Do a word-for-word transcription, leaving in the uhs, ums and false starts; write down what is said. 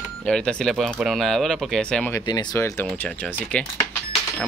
Y ahorita sí le podemos poner una dadora porque ya sabemos que tiene suelto, muchachos. Así que